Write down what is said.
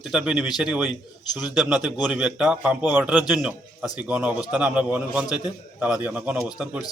এটা বেনিফিশিয়ারি ওই সুরজ দেবনাথের গরিব একটা পাম্প অপারেটরের জন্য আজকে গণ অবস্থানে আমরা ভবানীপুর পঞ্চায়েতে তালা দিয়ে আমরা গণ অবস্থান করছি।